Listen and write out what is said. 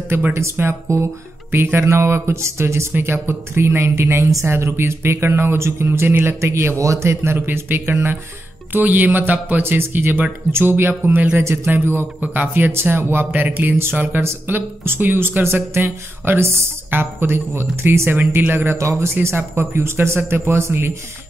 But इसमें आपको पे करना होगा कुछ, तो जिसमें कि आपको 399 शायद रुपीज़ पे करना होगा, जो कि मुझे नहीं लगता कि ये वर्थ है इतना रुपीज़ पे करना। तो ये मत आप परचेज कीजिए, बट जो भी आपको मिल रहा है जितना भी वो आपको काफ़ी अच्छा है, वो आप डायरेक्टली इंस्टॉल कर मतलब उसको यूज़ कर सकते हैं। और इस ऐप को देखो 370 लग रहा है, तो ऑब्वियसली इस ऐप को आप यूज़ कर सकते हैं पर्सनली।